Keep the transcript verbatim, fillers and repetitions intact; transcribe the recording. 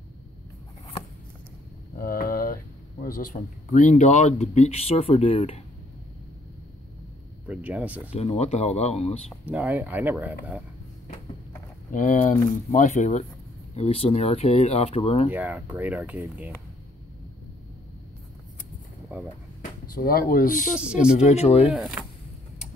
Uh, what is this one? Green Dog, the Beach Surfer Dude. For Genesis. Didn't know what the hell that one was. No, I, I never had that. And my favorite, at least in the arcade, Afterburner. Yeah, great arcade game. Love it. So that was individually.